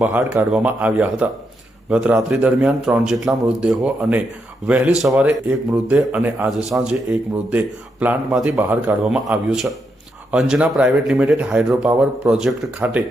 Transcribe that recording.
બહાર કાઢવામાં આવ્યા હતા. ગત રાત્રિ દરમિયાન ત્રણ જેટલા મૃતદેહો અને વહેલી સવારે એક મૃતદેહ અને આજે સાંજે એક મૃતદેહ પ્લાન્ટમાંથી બહાર કાઢવામાં આવ્યો છે. Anjana private limited hydropower project ખાતે.